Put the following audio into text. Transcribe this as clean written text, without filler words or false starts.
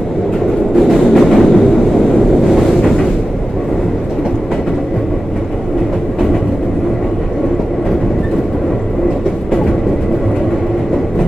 (no speech)